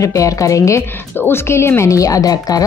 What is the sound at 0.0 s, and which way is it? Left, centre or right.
Speech, left.